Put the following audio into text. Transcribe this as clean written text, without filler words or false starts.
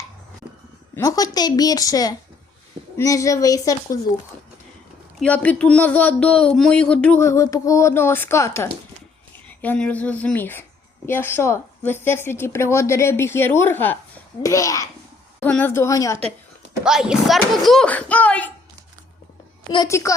Ну, хоч ти більше не живий саркозух. Я піду назад до моєго друга глибоководного ската. Я не зрозумів. Я що, в всесвіті пригоди риби хірурга? Бе! Його наздоганяти. Ай, саркозух! Ай! Не тікай.